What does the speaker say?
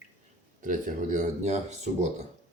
Третя година дня, субота.